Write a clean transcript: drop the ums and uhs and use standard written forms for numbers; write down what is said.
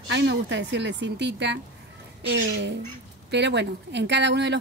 A mí me gusta decirle cintita, pero bueno, en cada uno de los